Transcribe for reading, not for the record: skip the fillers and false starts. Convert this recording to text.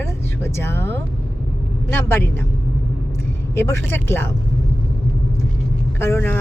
সোজা না বাড়ি না, এবার সোজা ক্লাব, কারণ।